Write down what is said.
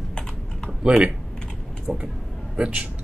Lady. Fucking bitch.